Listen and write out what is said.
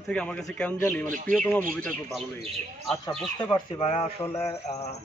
থেকে আমার কাছে কেন জানি মানে প্রিয়তমা মুভিটা খুব ভালো লেগেছে। আচ্ছা, বুঝতে পারছি ভাইয়া। আসলে।